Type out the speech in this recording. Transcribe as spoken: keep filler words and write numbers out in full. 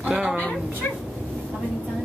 Down. Sure. How many times?